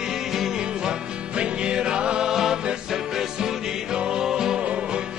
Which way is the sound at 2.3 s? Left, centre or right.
Centre.